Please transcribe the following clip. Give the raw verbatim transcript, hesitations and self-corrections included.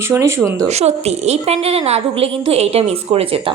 ভীষণই সুন্দর। সত্যি এই প্যান্ডেলে না ঢুকলে কিন্তু এইটা মিস করে যেতাম।